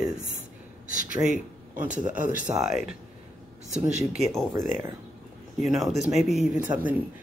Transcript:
Is straight onto the other side as soon as you get over there. You know, this may be even something.